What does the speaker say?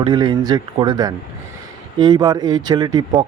শরীরে ইনজেক্ট করে দেন। এইবার এই ছেলেটি।